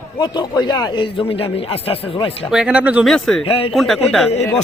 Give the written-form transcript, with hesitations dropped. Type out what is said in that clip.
কত কইরা এই জমিটা আমি আস্তে আস্তে জোড়াইছিলাম। ও, এখানে আপনার জমি আছে? হ্যাঁ। কোনটা কোনটা? এই।